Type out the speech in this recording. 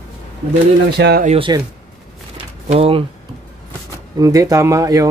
Madali lang siya ayusin kung hindi tama yung